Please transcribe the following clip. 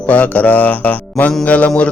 कृपा करा. मंगलमूर्ती.